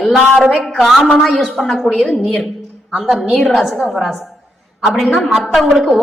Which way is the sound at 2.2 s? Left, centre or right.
Centre.